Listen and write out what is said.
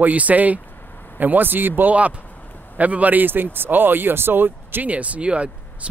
What you say, and once you blow up, everybody thinks, oh, you are so genius, you are.